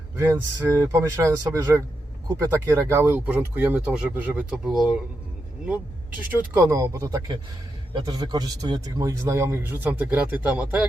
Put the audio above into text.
Więc pomyślałem sobie, że kupię takie regały, uporządkujemy to, żeby to było no, czyściutko, no, bo to takie, ja też wykorzystuję tych moich znajomych, rzucam te graty tam, a tak jak